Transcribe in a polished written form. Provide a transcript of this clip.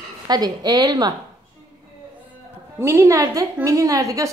Hadi elma. Mini nerede? Mini nerede? Göster.